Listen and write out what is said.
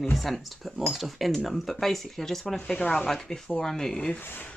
Any sense to put more stuff in them, but basically I just want to figure out, like, before I move,